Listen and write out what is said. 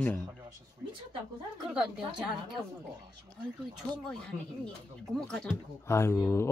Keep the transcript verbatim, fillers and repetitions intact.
네. 미쳤다. 그 사람. 그러니까 내가 저한테 깨우는 거. 아이고, 좋은 거 하나 있니? 구멍 가잖아. 아유.